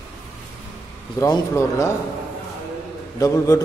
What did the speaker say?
Ground ஃப்ளோரில் double bedroom.